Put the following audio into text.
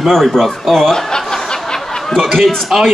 Married, bruv. All right. Got kids. Oh,